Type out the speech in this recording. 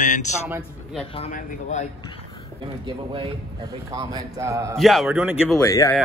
Comment, yeah, comment, leave a like. We're gonna give away every comment. Yeah, we're doing a giveaway. Yeah.